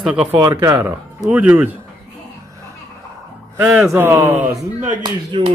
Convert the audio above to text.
A farkára. Úgy, úgy. Ez az! Meg is gyújt.